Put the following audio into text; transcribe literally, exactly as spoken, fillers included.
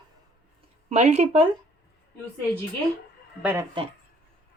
Multiple ಯೂಸೇಜಿಗೆ ಬರುತ್ತೆ.